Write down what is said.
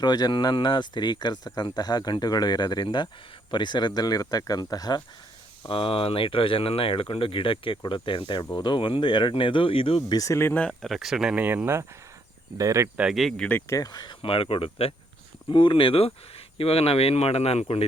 ನೈಟ್ರೋಜನ್ನನ್ನು ಸ್ಥಿರೀಕರಿಸ್ತಕ್ಕಂತಹ ಗಂಟುಗಳು ಇರೋದ್ರಿಂದ ಪರಿಸರದಲ್ಲಿರ್ತಕ್ಕಂತಹ ನೈಟ್ರೋಜನನ್ನು ಎಳ್ಕೊಂಡು ಗಿಡಕ್ಕೆ ಕೊಡುತ್ತೆ ಅಂತ ಹೇಳ್ಬೋದು ಒಂದು. ಎರಡನೇದು, ಇದು ಬಿಸಿಲಿನ ರಕ್ಷಣೆಯನ್ನು ಡೈರೆಕ್ಟಾಗಿ ಗಿಡಕ್ಕೆ ಮಾಡಿಕೊಡುತ್ತೆ. ಮೂರನೇದು, ಇವಾಗ ನಾವೇನು ಮಾಡೋಣ ಅಂದ್ಕೊಂಡಿದ್ದೀವಿ.